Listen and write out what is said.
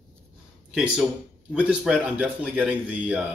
Okay, so with this bread, I'm definitely getting the